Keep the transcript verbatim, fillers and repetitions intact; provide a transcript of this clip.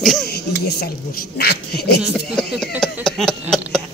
Y es albur. Este.